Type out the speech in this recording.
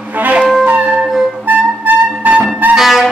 (no speech)